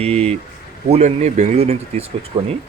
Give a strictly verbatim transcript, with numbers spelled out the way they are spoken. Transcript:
ఈ పూలన్నీ బెంగళూరు నుంచి తీసుకొచ్చుకొని.